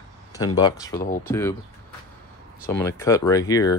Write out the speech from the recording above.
10 bucks for the whole tube. So I'm gonna cut right here.